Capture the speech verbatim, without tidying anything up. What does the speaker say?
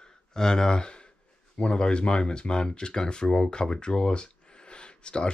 And uh, one of those moments, man, just going through old cupboard drawers, started.